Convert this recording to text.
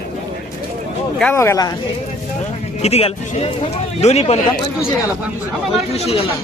काय भाव गेला? किती गेला? दोन्ही पण का? 2500 गेला, 2500 गेला.